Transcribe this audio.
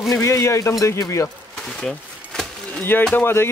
अपनी भैया ये आइटम देखिए भैया, ठीक है, ये आइटम आ जाएगी।